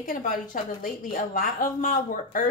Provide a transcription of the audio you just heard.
Thinking about each other lately. A lot of my